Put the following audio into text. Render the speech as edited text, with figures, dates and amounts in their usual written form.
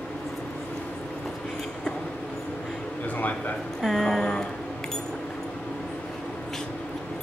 He doesn't like that collar on.